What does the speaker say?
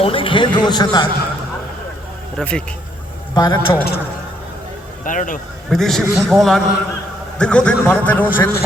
অনেক হেড রয়েছে তার। রফিক। ব্যারেটো। বারোটো। বিদেশি ফুটবলার, দীর্ঘদিন ভারতে রয়েছেন।